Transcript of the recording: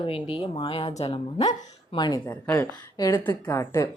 வேண்டிய மாயாஜலமான மனிதர்கள். எடுத்துக்காட்டு.